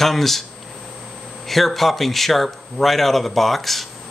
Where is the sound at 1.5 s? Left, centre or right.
Centre.